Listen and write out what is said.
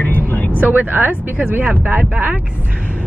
Like, so with us, because we have bad backs,